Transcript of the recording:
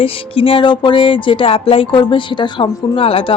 স্কিনের ওপরে যেটা অ্যাপ্লাই করবে সেটা সম্পূর্ণ আলাদা।